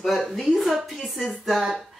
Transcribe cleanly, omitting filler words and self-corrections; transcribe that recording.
But these are pieces that